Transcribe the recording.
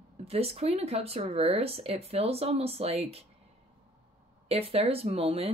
This Queen of Cups reverse, it feels almost like if there's moments